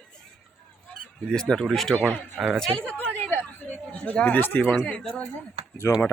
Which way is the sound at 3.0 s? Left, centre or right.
Left.